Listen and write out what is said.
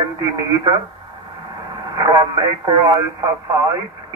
Centimeter from Echo Alpha 5.